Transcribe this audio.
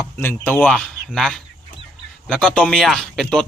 หนึ่งตัวนะ แล้วก็ตัวเมียเป็นตัว